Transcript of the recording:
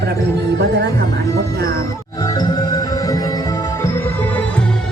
ประเพณีวัฒนธรรมอันงดงาม